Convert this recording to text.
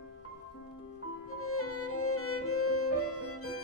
(no speech)